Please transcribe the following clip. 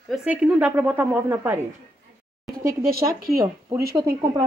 Eu sei que não dá pra botar móvel na parede. A gente tem que deixar aqui, ó. Por isso que eu tenho que comprar.